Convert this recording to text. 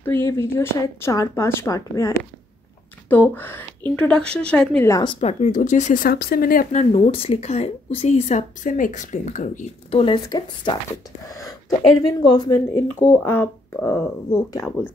तो ये वीडियो शायद 4-5 पार्ट में आए, तो इंट्रोडक्शन शायद मैं लास्ट पार्ट में दूँ। जिस हिसाब से मैंने अपना नोट्स लिखा है उसी हिसाब से मैं एक्सप्लेन करूँगी। तो let's get started. तो एरविन गॉफमैन, इनको आप वो क्या बोलते